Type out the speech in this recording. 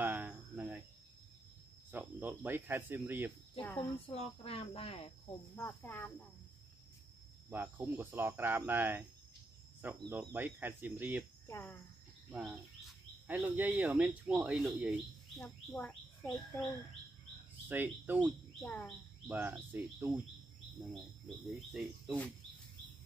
បាទហ្នឹងហើយស្រុកមណ្ឌល3ខេត្តសៀមរាប ជាឃុំស្លក្រាមដែរឃុំ ស្លក្រាមដែរ បាទឃុំក៏ស្លក្រាមដែរស្រុកមណ្ឌល3ខេត្តសៀមរាប ចា បាទហើយលោកយាយមានឈ្មោះអីលោកយាយ? ខ្ញុំឈ្មោះសេទូច។ សេទូច ចា បាទសេទូចហ្នឹងហើយលោកយាយសេទូច។